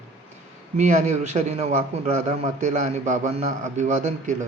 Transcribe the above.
मी आणि वृषालीनं वाकून राधामातेला आणि बाबांना अभिवादन केलं.